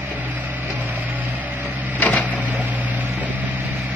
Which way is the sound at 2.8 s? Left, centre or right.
Right.